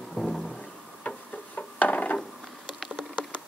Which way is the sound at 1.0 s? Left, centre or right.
Left.